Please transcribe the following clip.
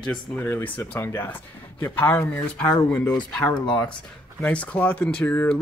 Just literally sips on gas. You get power mirrors, power windows, power locks, nice cloth interior.